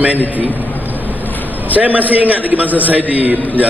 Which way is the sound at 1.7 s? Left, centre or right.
Right.